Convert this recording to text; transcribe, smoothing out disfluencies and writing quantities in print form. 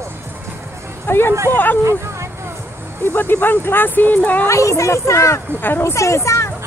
Ayan po ang iba't ibang klase ng bulaklak. Roses. Isa-isa.